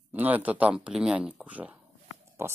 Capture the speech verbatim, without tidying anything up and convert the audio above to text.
Ну, это там племянник уже.